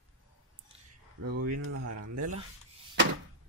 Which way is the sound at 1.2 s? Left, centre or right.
Right.